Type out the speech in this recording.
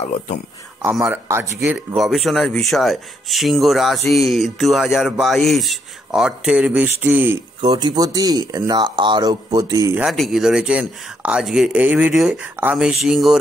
স্বাগতম। আমার আজকের গবেষণার বিষয় সিংহ রাশি 2022, অর্থের বৃষ্টি, কোটিপতি না আরবপতি? হ্যাঁ, ঠিকই ধরেছেন। আজকের এই ভিডিওয়ে আমি সিংহ